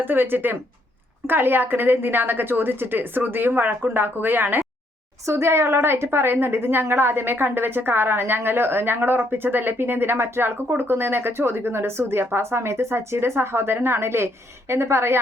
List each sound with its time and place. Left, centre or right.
0.0 s a woman's voice: right
5.2 s a woman's voice: right